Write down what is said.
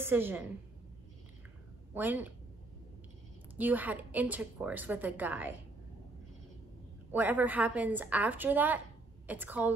Decision. When you had intercourse with a guy, whatever happens after that, it's called.